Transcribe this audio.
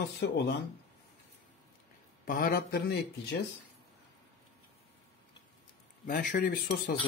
Olan baharatlarını ekleyeceğiz. Ben şöyle bir sos hazırladım.